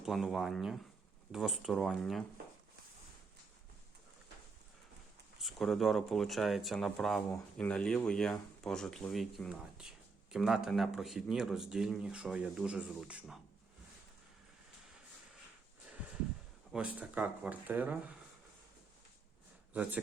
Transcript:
Планування двостороннє. З коридору, виходить, направо і наліво є по житловій кімнаті. Кімнати не прохідні, роздільні, що є дуже зручно. Ось така квартира.